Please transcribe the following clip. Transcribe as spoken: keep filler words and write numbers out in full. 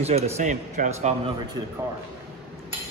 Are the same. Travis, follow me over to the car.